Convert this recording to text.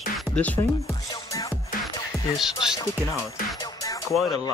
This thing is sticking out quite a lot.